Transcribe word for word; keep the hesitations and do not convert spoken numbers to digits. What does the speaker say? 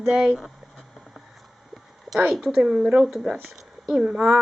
Day. A i tutaj mamy Road to Brazil. I ma.